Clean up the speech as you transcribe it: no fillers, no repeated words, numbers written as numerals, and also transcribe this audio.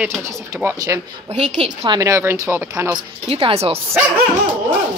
I just have to watch him. But he keeps climbing over into all the kennels. You guys all stink.